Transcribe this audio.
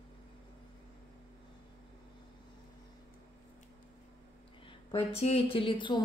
Потеете лицо.